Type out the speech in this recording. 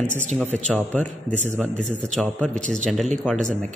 Consisting of a chopper. This is the chopper, which is generally called as a